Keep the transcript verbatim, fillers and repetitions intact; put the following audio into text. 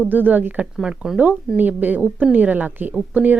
ಉದ್ದುದ್ದಾಗಿ cut ಮಾಡಿಕೊಂಡು ನೀ ಉಪ್ಪು ನೀರಲ್ಲಿ ಹಾಕಿ. ಉಪ್ಪು ನೀರು.